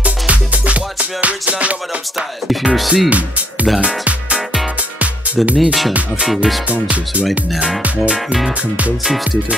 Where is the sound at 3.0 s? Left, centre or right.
Right.